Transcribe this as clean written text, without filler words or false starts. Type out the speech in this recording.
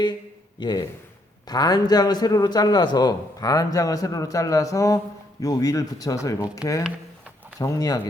예, 반장을 세로로 잘라서 요 위를 붙여서 이렇게 정리하게.